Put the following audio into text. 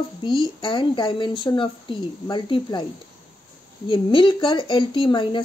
B and dimension of T multiplied, ये मिलकर LT-